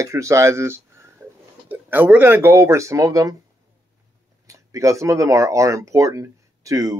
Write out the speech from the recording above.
Exercises. And we're going to go over some of them because some of them are important to